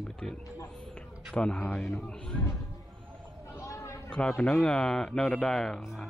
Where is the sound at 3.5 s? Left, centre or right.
Left.